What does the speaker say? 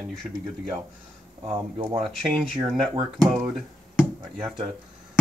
You should be good to go. You'll want to change your network mode. You have to.